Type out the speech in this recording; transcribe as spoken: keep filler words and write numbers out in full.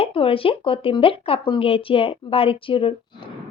थोडीशी कोथिंबीर कापून घ्यायची आहे बारीक चिरून.